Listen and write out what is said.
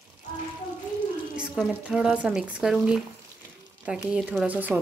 इसको मैं थोड़ा सा मिक्स करूँगी ताकि ये थोड़ा सा।